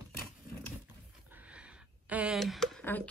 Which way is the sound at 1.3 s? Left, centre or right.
Centre.